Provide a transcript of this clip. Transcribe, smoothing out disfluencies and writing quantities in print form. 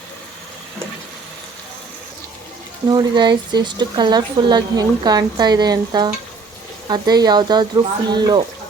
ನೋಡಿ ಗೈಸ್, ಎಷ್ಟು ಕಲರ್ಫುಲ್ಲಾಗಿ ಹೆಂಗೆ ಕಾಣ್ತಾ ಇದೆ ಅಂತ. ಅದೇ ಯಾವುದಾದ್ರೂ ಫುಲ್ಲು.